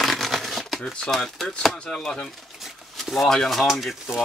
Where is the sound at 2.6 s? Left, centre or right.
Centre.